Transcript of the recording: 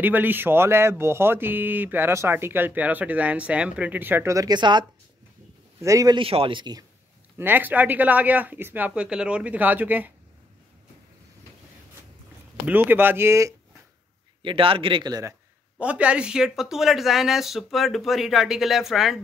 जरी वाली शॉल है, बहुत ही प्यारा सा आर्टिकल, प्यारा सा design, same printed shirt trouser के साथ, जरी वाली शॉल इसकी। नेक्स्ट आर्टिकल आ गया, इसमें आपको एक कलर और भी दिखा चुके हैं, ब्लू के बाद ये dark grey colour है, बहुत प्यारी सी शेड, पत्तू वाला डिज़ाइन है, super duper hit article है। फ्रंट।